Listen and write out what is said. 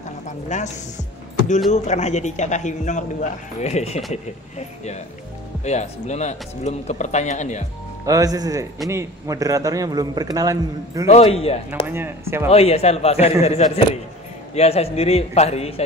18. Dulu pernah jadi Cakahim nomor 2. Ya. Oh ya, sebelum ke pertanyaan ya. Oh, si. Ini moderatornya belum perkenalan dulu. Oh iya. Namanya siapa? Oh iya, saya lupa. Sorry. Ya, saya sendiri Fahri. Saya